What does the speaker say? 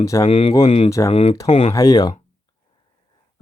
장군 장통하여.